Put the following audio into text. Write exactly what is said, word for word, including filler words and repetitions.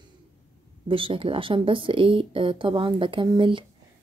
بالشكل ده، عشان بس إيه آه طبعا بكمل.